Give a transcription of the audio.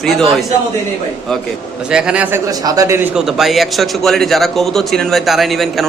Free দেওয়া হয়েছে। ওকে, তো এখানে আছে একটা সাদা ডেনিশ কবুতর ভাই, 100 100 কোয়ালিটি। যারা কবুতর চিনেন ভাই তারাই নেবেন, কেন।